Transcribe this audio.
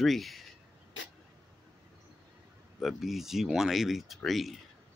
The BG 183.